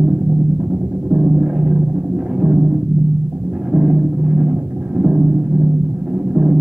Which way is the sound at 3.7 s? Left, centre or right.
Centre.